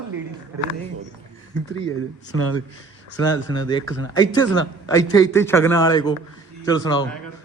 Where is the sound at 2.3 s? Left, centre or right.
Left.